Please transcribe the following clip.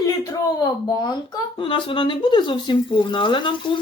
Літрова банка. Ну, у нас вона не буде зовсім повна, але нам повна.